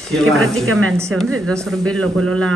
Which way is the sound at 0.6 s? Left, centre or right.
Right.